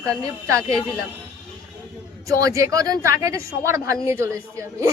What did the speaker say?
ওখান দিয়ে চা খেয়েছিলাম। যে কজন চা খেয়েছে সবার ভান নিয়ে চলে এসেছি আমি।